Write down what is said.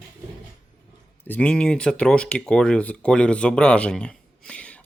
Змінюється трошки колір зображення.